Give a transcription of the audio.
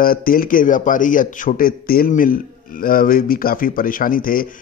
तेल के व्यापारी या छोटे तेल मिल वे भी काफ़ी परेशानी थे।